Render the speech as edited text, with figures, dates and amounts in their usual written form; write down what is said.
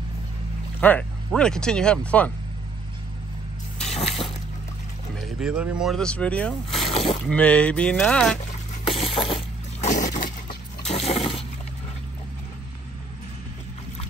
All right, we're going to continue having fun. Maybe there'll be more to this video. Maybe not.